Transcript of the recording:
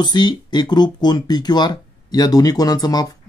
C एकरूप कोन PQR या दोन्ही कोनांचं माप.